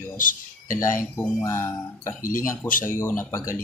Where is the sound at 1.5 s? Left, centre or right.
Left.